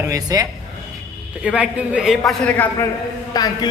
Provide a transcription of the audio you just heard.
রয়েছে। তো এই বাইকটি যদি এই পাশে থেকে আপনার টাঙ্কি।